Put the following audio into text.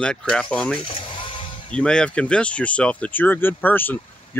That crap on me. You may have convinced yourself that you're a good person.